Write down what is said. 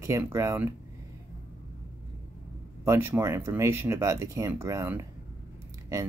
Campground, bunch more information about the campground, and